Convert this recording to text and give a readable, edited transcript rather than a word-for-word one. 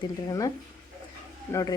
ರೀ ನಾನು. ನೋಡಿರಿ.